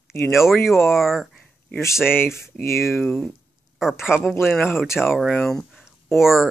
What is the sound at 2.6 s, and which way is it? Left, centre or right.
Speech, left.